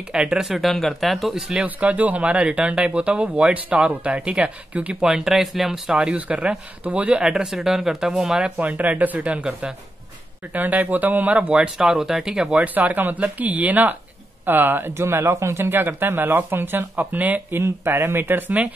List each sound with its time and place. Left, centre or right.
0.1 s speech: centre
0.6 s speech: centre
1.6 s speech: right
5.0 s speech: centre
6.1 s speech: right
8.5 s speech: right
10.5 s speech: right; by 12.5 s centre
12.5 s speech: right
17.6 s speech: right